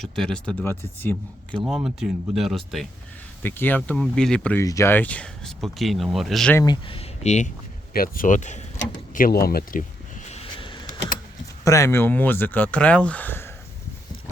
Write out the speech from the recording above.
427 км, він буде рости. Такі автомобілі проїжджають в спокійному режимі і 500 кілометрів. Преміум музика Крел.